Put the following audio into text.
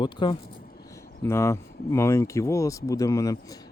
На маленький волос буде в мене.